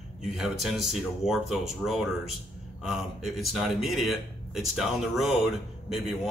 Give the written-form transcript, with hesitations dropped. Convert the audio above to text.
You have a tendency to warp those rotors. It's not immediate, it's down the road, maybe